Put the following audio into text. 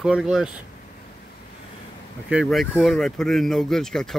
Quarter glass. Okay, right quarter, I put it in no good. It's got a couple.